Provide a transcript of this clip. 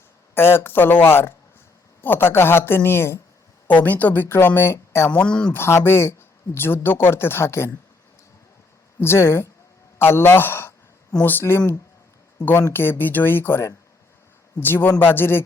এক তলোয়ার পতাকা হাতে নিয়ে অমিত বিক্রমে এমনভাবে যুদ্ধ করতে থাকেন যে আল্লাহ মুসলিমগণকে বিজয়ী করেন। জীবন বাজি রেখে।